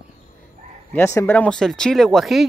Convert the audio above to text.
Ya sembramos el chile guajillo.